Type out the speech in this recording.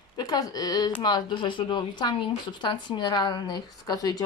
Ma duże źródło witamin, substancji mineralnych, wskazuje.